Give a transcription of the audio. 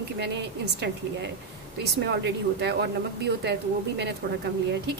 क्योंकि मैंने इंस्टेंट लिया है तो इसमें ऑलरेडी होता है, और नमक भी होता है तो वो भी मैंने थोड़ा कम लिया है, ठीक है।